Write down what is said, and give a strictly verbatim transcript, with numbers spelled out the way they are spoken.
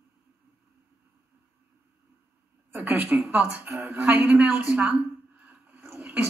Christine. Wat? Uh, Gaan jullie mij ontslaan? Is